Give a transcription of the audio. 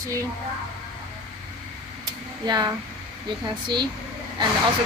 See, yeah, you can see, and also.